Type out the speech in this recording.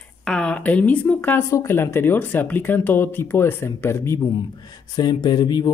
El mismo caso que el anterior se aplica en todo tipo de Sempervivum.